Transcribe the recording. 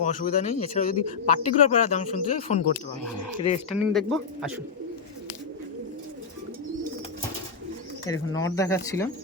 অসুবিধা নেই। এছাড়াও যদি পার্টিকুলার পায়রা দাম শুনতে চাই ফোন করতে পারবেন। এটা স্ট্যান্ডিং দেখবো, আসুন। এরকম নট দেখাচ্ছিলাম।